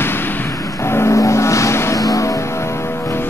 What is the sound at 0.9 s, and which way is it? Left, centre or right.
Vehicle, left.